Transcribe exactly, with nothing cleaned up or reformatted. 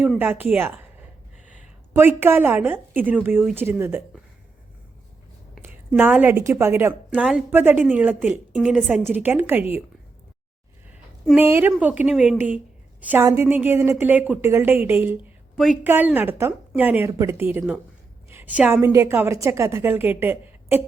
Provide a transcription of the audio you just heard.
ഉണ്ടാക്കിയ പൊയ്ക്കാലാണ് ഇതിനുപയോഗിച്ചിരുന്നത്. നാലടിക്ക് പകരം നാൽപ്പതടി നീളത്തിൽ ഇങ്ങനെ സഞ്ചരിക്കാൻ കഴിയും. നേരം പോക്കിനു വേണ്ടി ശാന്തിനികേതനത്തിലെ കുട്ടികളുടെ ഇടയിൽ പൊയ്ക്കാൽ നടത്തം ഞാൻ ഏർപ്പെടുത്തിയിരുന്നു. ശ്യാമിന്റെ കവർച്ച കഥകൾ കേട്ട്.